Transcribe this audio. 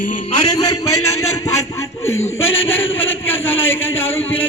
अरे, जर पहिल्यांदाच बलात्कार झाला एखाद्या आरोपीला.